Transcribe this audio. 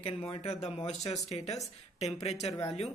Can monitor the moisture status, temperature value.